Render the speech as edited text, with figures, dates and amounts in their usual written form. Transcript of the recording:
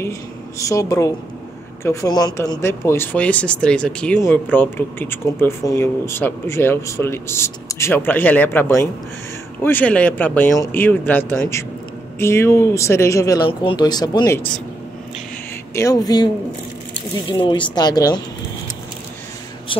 Sobrou, que eu fui montando depois, foi esses três aqui: o meu próprio kit com perfume, o geleia pra banho, o geleia pra banho e o hidratante, e o cereja avelã com dois sabonetes. Eu vi o vídeo no Instagram.